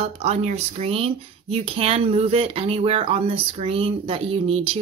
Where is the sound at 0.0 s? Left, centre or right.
Right.